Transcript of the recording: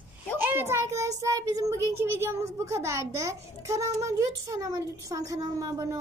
Evet Yok ya. arkadaşlar, bizim bugünkü videomuz bu kadardı. Kanalıma lütfen ama lütfen kanalıma abone